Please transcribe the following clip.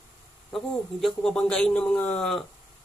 Naku, hindi ako babanggain ng mga